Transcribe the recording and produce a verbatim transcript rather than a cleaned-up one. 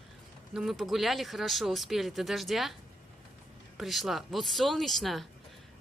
Но мы погуляли хорошо, успели до дождя. Пришла. Вот солнечно.